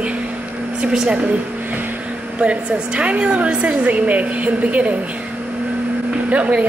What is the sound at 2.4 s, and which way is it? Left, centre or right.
Speech, right.